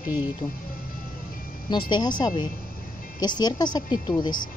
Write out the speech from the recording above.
Espíritu. Nos deja saber que ciertas actitudes